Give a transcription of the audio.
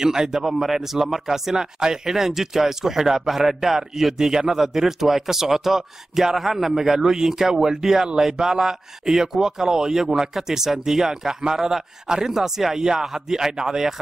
In ay daba mareen islamarkaasina ay xidheen jidka isku xidha Baxardaar iyo deegaanada diriirtu ay ka socoto, gaar ahaana magaalooyinka Waldiya, Laybala iyo kuwo kale oo iyaguna ka tirsan deegaanka Axmaarada. Arrintaasi ayaa haddii ay dhacday.